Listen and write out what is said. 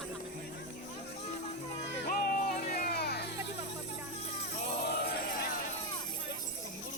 Ganpati Bappa.